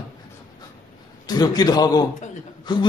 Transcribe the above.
두렵기도 하고.